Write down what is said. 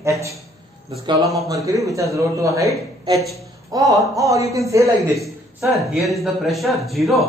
H. This column of mercury which has lowered to a height h. Or you can say like this, sir, here is the pressure 0.